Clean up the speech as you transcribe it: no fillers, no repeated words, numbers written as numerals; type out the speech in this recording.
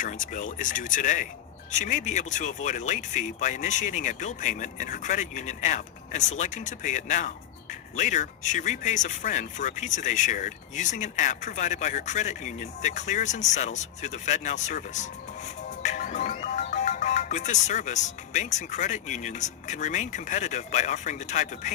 Insurance bill is due today. She may be able to avoid a late fee by initiating a bill payment in her credit union app and selecting to pay it now. Later, she repays a friend for a pizza they shared using an app provided by her credit union that clears and settles through the FedNow service. With this service, banks and credit unions can remain competitive by offering the type of